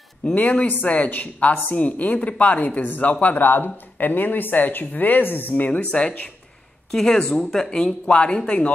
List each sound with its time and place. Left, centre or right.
0.3 s speech: left
6.9 s speech: centre
8.1 s speech: left